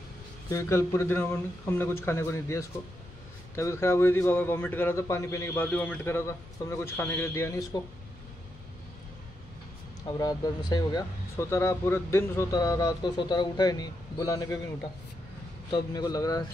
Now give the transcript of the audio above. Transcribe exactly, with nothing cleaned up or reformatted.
क्योंकि कल पूरे दिन हमने कुछ खाने को नहीं दिया इसको। तबीयत ख़राब हुई थी, बाबा वॉमिट कर रहा था, पानी पीने के बाद भी वॉमिट कर रहा था, तो हमने कुछ खाने के लिए दिया नहीं इसको। अब रात भर में सही हो गया, सोता रहा पूरे दिन, सोता रहा, रात को सोता रहा, उठा ही नहीं, बुलाने पे भी नहीं उठा। तो अब मेरे को लग रहा है।